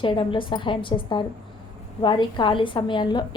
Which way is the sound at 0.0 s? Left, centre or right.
Left.